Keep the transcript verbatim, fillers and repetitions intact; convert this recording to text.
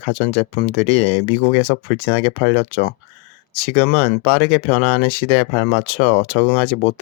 가전제품들이 미국에서 불티나게 팔렸죠. 지금은 빠르게 변화하는 시대에 발맞춰 적응하지 못.